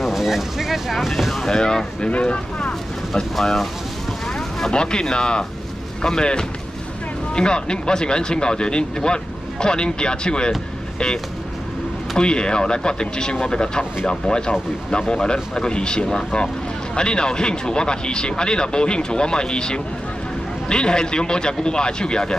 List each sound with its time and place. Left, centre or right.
0.0 s speech: centre
1.3 s speech: centre
2.0 s speech: left
3.3 s speech: centre
4.7 s speech: left
12.2 s speech: left